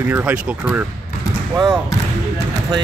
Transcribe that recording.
In your high school career? Well, I played.